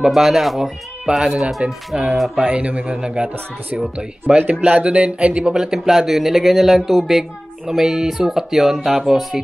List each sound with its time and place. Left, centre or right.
0.0 s speech: centre
2.3 s speech: right
4.4 s speech: right
5.6 s speech: centre